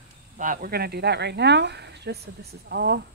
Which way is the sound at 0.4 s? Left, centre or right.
Right.